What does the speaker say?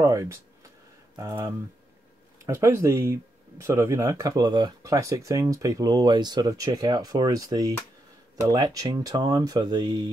Probes. I suppose the sort of, you know, a couple of the classic things people always sort of check out for is the latching time for the